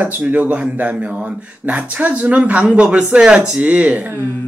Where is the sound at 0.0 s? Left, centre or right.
Right.